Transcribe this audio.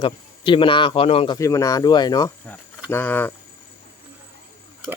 กับพี่มนาขอนอนกับพี่มนาด้วยเนาะ ครับ นะฮะ